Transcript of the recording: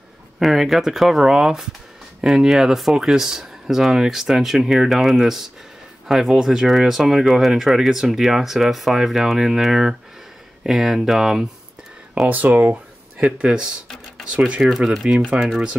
Alright, got the cover off, and yeah, the focus is on an extension here down in this high voltage area, so I'm going to go ahead and try to get some Deoxit F5 down in there, and also hit this switch here for the beam finder with some